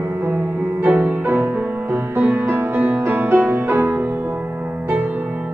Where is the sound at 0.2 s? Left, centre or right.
Right.